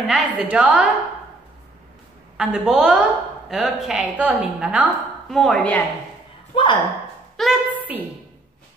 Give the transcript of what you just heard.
Nice, the doll and the ball. Okay, todos lindos, ¿no? Muy bien. Well, let's see.